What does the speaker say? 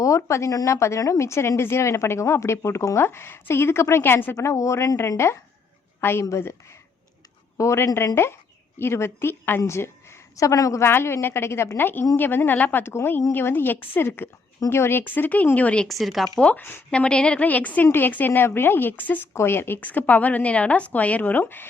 ஓர் 11 11, மிச்சம் ரெண்டு ஜீரோ என்ன பண்ணிக்கோங்க, அப்படியே போட்டுக்கோங்க. ஸோ இதுக்கப்புறம் கேன்சல் பண்ணால் ஓ ரெண்டு ரெண்டு 50, ஓ ரெண்டு ரெண்டு 25. ஸோ அப்போ நமக்கு வேல்யூ என்ன கிடைக்குது அப்படின்னா, இங்கே வந்து நல்லா பார்த்துக்கோங்க, இங்கே வந்து எக்ஸ் இருக்குது, இங்கே ஒரு எக்ஸ் இருக்குது, இங்கே ஒரு எக்ஸ் இருக்குது. அப்போது நம்மகிட்ட என்ன இருக்குன்னா X into X என்ன அப்படின்னா எக்ஸ் ஸ்கொயர். எக்ஸ்க்கு பவர் வந்து என்ன ஆகுனா ஸ்கொயர் வரும்.